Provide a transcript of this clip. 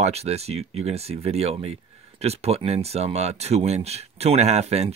Watch this, you're going to see video of me just putting in some 2-inch, 2.5 inch.